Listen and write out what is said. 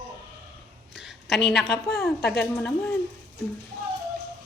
Kanina ka pa, tagal mo naman.